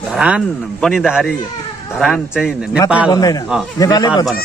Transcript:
धरान बनिँदाखेरि धरान चाहिँ नेपाल। नेपालै बन्छ।